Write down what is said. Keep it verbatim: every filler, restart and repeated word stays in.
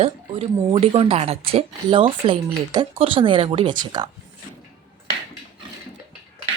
ഒരു മൂടി കൊണ്ട് അടച്ച് ലോ ഫ്ലെയിമിലിട്ട് കുറച്ച് നേരം കൂടി വെച്ചേക്കാം.